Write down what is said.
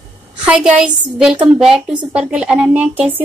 Hi guys, welcome back to super girl Ananya. कैसे